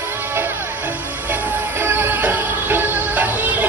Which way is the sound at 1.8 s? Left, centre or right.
Right.